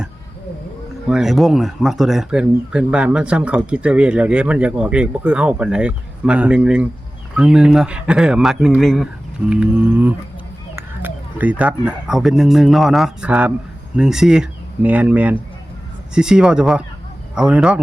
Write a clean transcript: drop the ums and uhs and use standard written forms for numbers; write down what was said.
ไอ้วงน่ะมักตัวใด เพื่อนบ้านมันซ้ำเขาจิตเวชแล้วเด้ มันอยากออกเลขบ่คือเฮาปานใด มัก 11 11 เนาะ เออ มัก 11 ตีตัดน่ะ เอาเป็น 11 เนาะเนาะ ครับ 14 แม่น แม่น 44 บ่จะพอ เอาในดอก